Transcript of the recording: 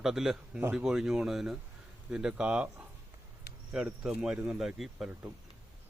അതിൽ മുടി പൊഴിഞ്ഞു പോണതിന് ഇതിന്റെ കാ എടുത്ത് മരുന്നുണ്ടാക്കി പുരട്ടും.